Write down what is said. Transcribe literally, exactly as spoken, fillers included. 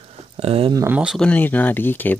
Um, I'm also gonna need an I D E cable.